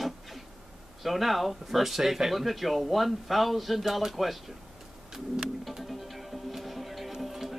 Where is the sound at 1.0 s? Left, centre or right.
Centre.